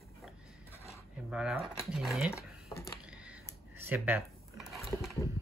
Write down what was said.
เรียบร้อยแล้วทีนี้ เสียบแบต